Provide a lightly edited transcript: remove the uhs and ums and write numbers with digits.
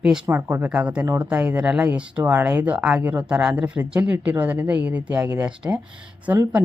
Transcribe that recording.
Paste ಮಾಡ್ಕೊಳ್ಬೇಕಾಗುತ್ತೆ. ನೋಡ್ತಾ ಇದ್ದೀರಲ್ಲ, ಎಷ್ಟು ಹಳೇದು ಆಗಿರೋ ಥರ, ಅಂದರೆ ಫ್ರಿಜ್ಜಲ್ಲಿ ಇಟ್ಟಿರೋದ್ರಿಂದ ಈ ರೀತಿ ಆಗಿದೆ ಅಷ್ಟೇ. ಸ್ವಲ್ಪ.